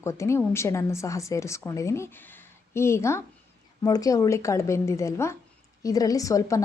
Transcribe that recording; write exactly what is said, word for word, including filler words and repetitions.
ಮಾಡ್ಕೋತೀನಿ. ಹುಣಸೆಹಣ್ಣನ್ನು ಸಹ ಸೇರಿಸ್ಕೊಂಡಿದ್ದೀನಿ. ಈಗ ಮೊಳಕೆ ಹುರುಳಿಕಾಳು ಬೆಂದಿದೆ ಅಲ್ವಾ, ಇದರಲ್ಲಿ ಸ್ವಲ್ಪ.